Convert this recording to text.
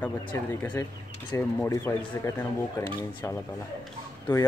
अब अच्छे तरीके से इसे मॉडिफाई जिसे कहते हैं ना वो करेंगे इंशाअल्लाह ताला। तो।